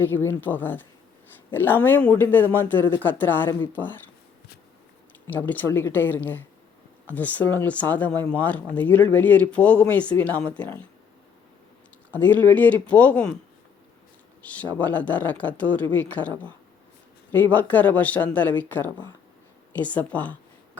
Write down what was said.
வீண் போகாது. எல்லாமே முடிந்ததுமா தெரியுது, கர்த்தர் ஆரம்பிப்பார். நீங்கள் அப்படி சொல்லிக்கிட்டே இருங்க. அந்த சூழ்நிலைகள் சாதகமாய் மாறும். அந்த இருள் வெளியேறி போகுமே இயேசுவின் நாமத்தினால். அந்த இருள் வெளியேறி போகும். ஷபல தர கத்தோ ரிவிக்கரபா ரிவக்கரபா சந்தல விக்கரபா. ஏசப்பா.